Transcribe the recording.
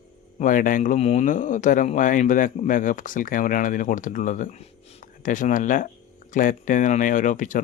Wide ആംഗിളും മൂന്ന് തരം 50 മെഗാ പിക്സൽ ക്യാമറയാണ് ഇതിന് കൊടുത്തിട്ടുള്ളത്. അത്യാവശ്യം നല്ല ക്ലാരിറ്റി തന്നെയാണ് ഓരോ പിക്ചർ.